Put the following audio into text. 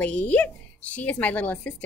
She is my little assistant.